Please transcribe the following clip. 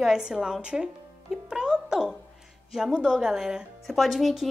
iOS Launcher e pronto! Já mudou, galera. Você pode vir aqui